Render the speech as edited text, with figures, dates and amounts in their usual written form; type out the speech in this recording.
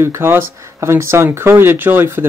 Cars, having signed Corey LaJoie for the